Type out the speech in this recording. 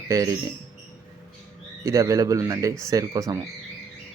పేరు ఇది. ఇది అవైలబుల్ ఉందండి సేల్ కోసము.